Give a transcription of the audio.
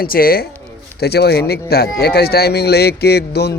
त्याच्यामुळे हे निघतात एकाच टायमिंगला एक एक दोन.